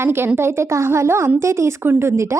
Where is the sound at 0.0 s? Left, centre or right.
Right.